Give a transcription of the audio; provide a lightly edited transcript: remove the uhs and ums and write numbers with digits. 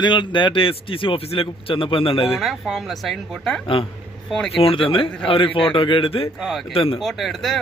നിങ്ങൾ direct STC ഓഫീസിലേക്ക് ചെന്നപ്പോൾ എന്താണ്ടായത്? போனேன், ஃபார்ம்ல சைன் போட்டேன். ഫോൺ തന്ന് അവർ ഫോട്ടോ ഒക്കെ എടുത്ത് തന്നു. போட்டோ எடுத்து.